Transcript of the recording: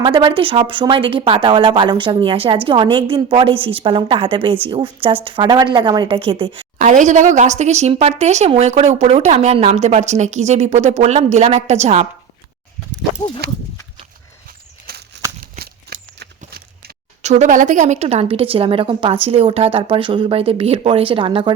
আমাদের বাড়িতে সব সময় দেখি পাতাওয়ালা পালং শাক নিয়ে আসে। আজকে অনেক দিন পর এই শীষ পালংটা হাতে পেয়েছি। উফ, জাস্ট ফাটাফাটি লাগে আমার এটা খেতে। আর এই যে দেখো, গাছ থেকে শিম পাড়তে এসে ময়ে করে উপরে উঠে আমি আর নামতে পারছি না, কি যে বিপদে পড়লাম, দিলাম একটা ঝাঁপ। ছোটবেলা থেকে আমি একটু ডান পিঠে ছিলাম, এরকম পাঁচিলে ওঠা, তারপরে শ্বশুরবাড়িতে বিয়ের পরে এসে রান্নাঘরে।